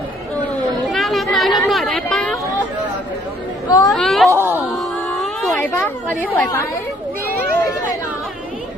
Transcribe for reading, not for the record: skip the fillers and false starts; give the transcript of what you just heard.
น่ารักน้อยลงหน่อยได้ปะ โอ้ สวยปะวันนี้สวยปะ นี่สวยเหรอ?